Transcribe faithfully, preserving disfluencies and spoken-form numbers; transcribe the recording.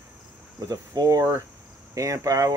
with a four amp hour.